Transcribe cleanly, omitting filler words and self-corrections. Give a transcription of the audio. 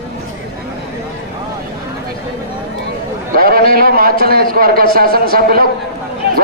గౌరవనీయులు మాచర్ల నియోజకవర్గ శాసనసభ్యులు.